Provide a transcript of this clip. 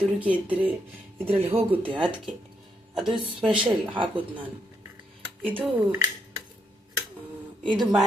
ತುರಿಕೆ ಇದ್ದರೆ ಇದರಲ್ಲಿ ಹೋಗುತ್ತೆ, ಅದಕ್ಕೆ ಅದು ಸ್ಪೆಷಲ್ ಹಾಕೋದು ನಾನು. ಇದು.